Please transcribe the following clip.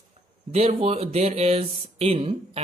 There is in.